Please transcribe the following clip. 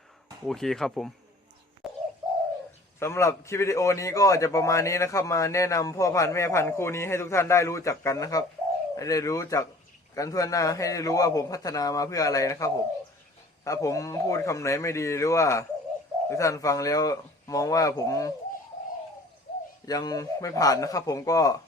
โอเคครับผม สำหรับคลิปวิดีโอนี้ก็จะประมาณนี้นะครับ มาแนะนำพ่อพันธุ์แม่พันธุ์คู่นี้ให้ทุกท่านได้รู้จักกันนะครับ ให้ได้รู้จักกันทั่วหน้าให้ได้รู้ว่าผมพัฒนามาเพื่ออะไรนะครับผม ถ้าผมพูดคำไหนไม่ดีหรือว่า ทุกท่านฟังแล้วมองว่าผม ยังไม่ผ่านนะครับ ผมก็